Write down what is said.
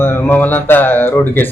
మమ్మల్ని అంతా రోడ్డుకేసారు.